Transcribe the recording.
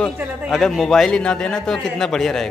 अगर मोबाइल ही ना देना तो कितना बढ़िया रहेगा।